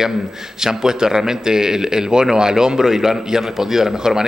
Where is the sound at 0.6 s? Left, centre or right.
Centre.